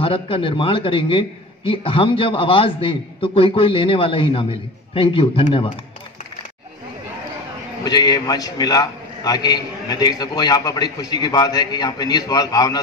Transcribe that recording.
भारत का निर्माण करेंगे कि हम जब आवाज दें तो कोई कोई लेने वाला ही ना मिले। Thank you, धन्यवाद। मुझे ये मंच मिला ताकि मैं देख सकूं। यहाँ पर बड़ी खुशी की बात है कि यहाँ पे निस्वार्थ भावना।